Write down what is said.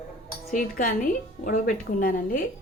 Sweet కార్న్ని ఉడకబెట్టుకున్నానండి.